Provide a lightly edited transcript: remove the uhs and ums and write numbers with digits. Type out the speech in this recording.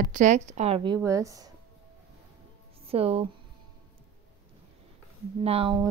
Attract our viewers. So now